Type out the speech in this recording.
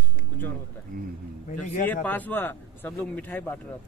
कुछ और होता है। जब सीएए पास हुआ, सब लोग मिठाई बांट रहा था।